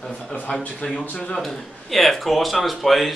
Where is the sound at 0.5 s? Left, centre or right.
Left.